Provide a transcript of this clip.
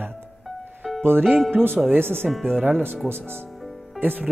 Podría incluso a veces empeorar las cosas. Es